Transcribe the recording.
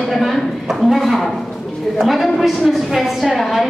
क्षेत्रमा मदन कृष्ण श्रेष्ठ र हरि।